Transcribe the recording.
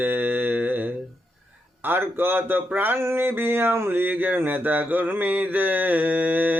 আর কত প্রাণ নিবি আওয়ামী লীগের নেতা কর্মীদের?